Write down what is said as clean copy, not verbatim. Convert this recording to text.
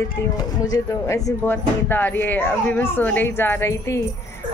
हूँ। मुझे तो ऐसी बहुत नींद आ रही है, अभी मैं सोने ही जा रही थी।